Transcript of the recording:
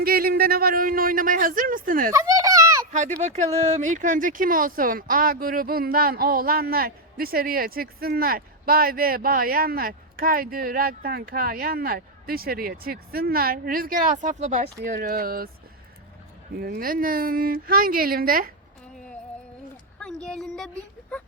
Hangi elimde ne var oyun oynamaya hazır mısınız? Hazırız. Hadi bakalım, ilk önce kim olsun? A grubundan olanlar dışarıya çıksınlar. Bay ve bayanlar kaydıraktan kayanlar dışarıya çıksınlar. Rüzgar Asaf'la başlıyoruz. Nınının. Hangi elimde? Hangi elinde bilmiyorum.